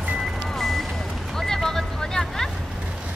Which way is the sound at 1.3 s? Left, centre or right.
Centre.